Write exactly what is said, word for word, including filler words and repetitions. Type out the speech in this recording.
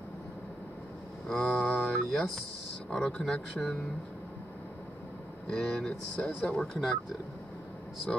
Uh, yes, auto connection. And it says that we're connected. So.